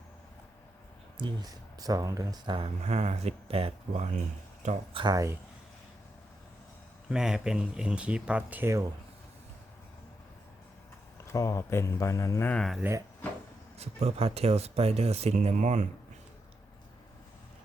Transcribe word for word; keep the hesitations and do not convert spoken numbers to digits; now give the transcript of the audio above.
ยี่สิบสองเดือนสามห้าสิบแปดวัน เจาะไข่ แม่เป็น Enchi Pastel พ่อเป็น Banana และ Super Pastel Spider Cinnamon.